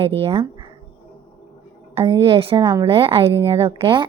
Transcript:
അരിയാം. അതിനുശേഷം നമ്മൾ അരിഞ്ഞതൊക്കെ.